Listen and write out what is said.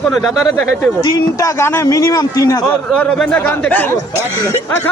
দাদারে দেখাইতে হইব। তিনটা গানে মিনিমাম 3000। রবেন্দ্র গান দেখতে হইব।